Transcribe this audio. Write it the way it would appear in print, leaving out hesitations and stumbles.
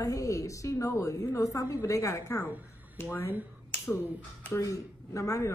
Her head. She know it. You know, some people, they gotta count. 1, 2, 3. Nobody.